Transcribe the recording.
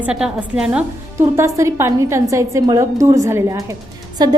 साठा असल्यानं तुर्तास तरी पाणी टंचाईचे मळब दूर झालेले आहे. सध्या.